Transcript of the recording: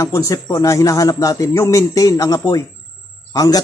Ang concept po na hinahanap natin, yung maintain ang apoy. Hanggat